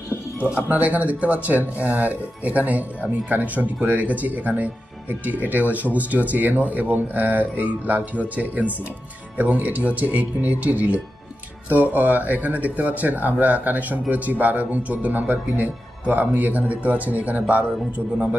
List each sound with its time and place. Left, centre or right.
0.7 s speech: right